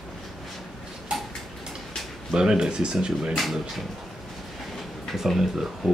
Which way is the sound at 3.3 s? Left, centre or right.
Centre.